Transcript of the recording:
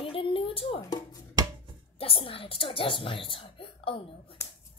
Need a new guitar. That's not a guitar, that's my guitar. Oh no.